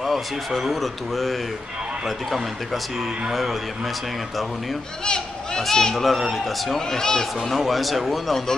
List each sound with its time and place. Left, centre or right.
0.0 s speech: centre
5.0 s speech: centre
7.0 s speech: centre
7.4 s speech: centre